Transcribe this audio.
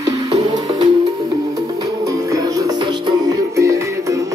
Кажется, что мир перевернулся.